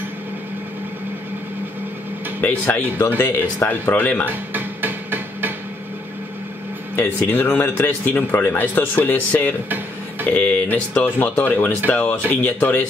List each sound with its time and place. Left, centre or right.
2.4 s a man's voice: left
4.3 s hammer: right
7.0 s a man's voice: left